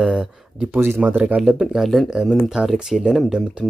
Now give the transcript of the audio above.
Deposit ማድረግ አለብን። ያለን ምንም TRX የለንም።